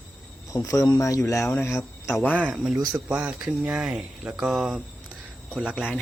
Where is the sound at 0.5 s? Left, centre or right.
Left.